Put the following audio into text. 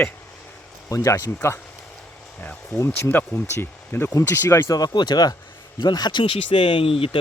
뭔지 아십니까? 예, 곰치입니다. 곰치. 근데 곰치씨가 있어갖고 제가 이건 하층 식생이기 때문에.